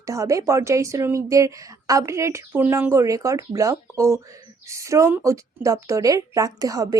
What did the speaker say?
হবে। পর্যায়ী শ্রমিকদের আপডেটেড পূর্ণাঙ্গ রেকর্ড ব্লক ও শ্রম অধিদপ্তরের রাখতে হবে।